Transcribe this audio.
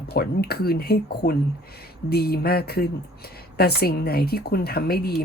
ผลคืนให้คุณ ดีมากขึ้น แต่สิ่งไหนที่คุณทำไม่ดี